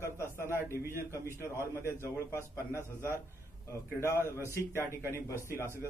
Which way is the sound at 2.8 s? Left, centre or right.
Left.